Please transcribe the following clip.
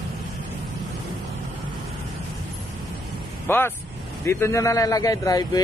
Boss, dito nyo na lalagay driveway.